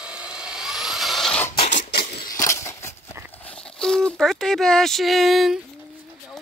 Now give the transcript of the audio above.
Ooh, birthday bashing.